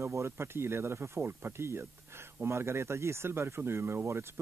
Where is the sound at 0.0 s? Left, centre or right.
Right.